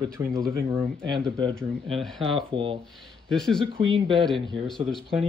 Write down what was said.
Between the living room and the bedroom, and a half wall. This is a queen bed in here, so there's plenty.